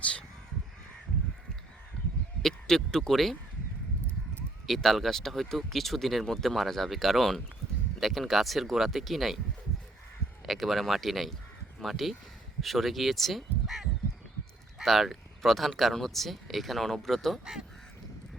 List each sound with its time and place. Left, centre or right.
0.0 s speech: centre
2.4 s speech: centre
4.6 s speech: centre
10.4 s speech: centre